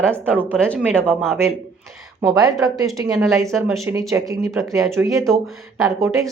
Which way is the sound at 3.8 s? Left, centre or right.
Centre.